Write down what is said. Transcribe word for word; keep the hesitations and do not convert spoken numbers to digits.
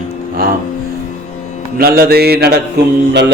ஆம், நல்லதே நடக்கும். நல்ல.